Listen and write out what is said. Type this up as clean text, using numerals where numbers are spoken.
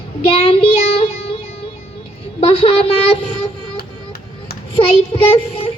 Gambia, Bahamas, Cyprus.